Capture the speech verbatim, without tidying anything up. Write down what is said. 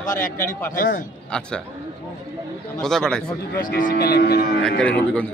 আবার এক গাড়ি পাঠাইছি। আচ্ছা, কোথায় পাঠাইছেন? হবিগঞ্জ গেছি কাল এক গাড়ি। এক গাড়ি হবিগঞ্জ।